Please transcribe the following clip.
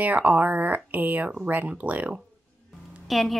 There are a red and blue. And here.